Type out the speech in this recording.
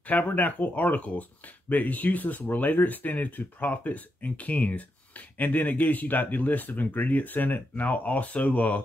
Tabernacle articles, but its uses were later extended to prophets and kings. And then it gives you like the list of ingredients in it. And I'll also